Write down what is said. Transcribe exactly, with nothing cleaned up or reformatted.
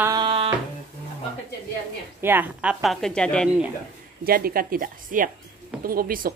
Apa kejadiannya? Ya, apa kejadiannya? Jadikah tidak? Siap. Tunggu besok.